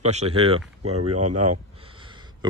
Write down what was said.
Especially here where we are now.